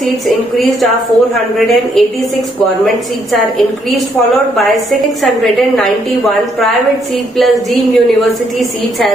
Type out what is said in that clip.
Seats increased are 486 government seats are increased, followed by 691 private seat plus deemed university seats.